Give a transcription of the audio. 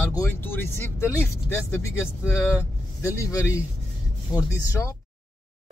Are going to receive the lift. That's the biggest delivery for this shop.